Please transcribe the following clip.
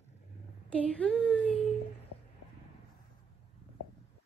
Say hi.